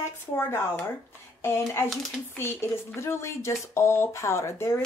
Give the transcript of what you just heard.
For $1, and as you can see, it is literally just all powder. There